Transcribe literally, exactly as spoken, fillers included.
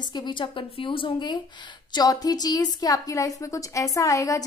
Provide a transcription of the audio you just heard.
जिसके बीच आप कंफ्यूज होंगे। चौथी चीज कि आपकी लाइफ में कुछ ऐसा आएगा।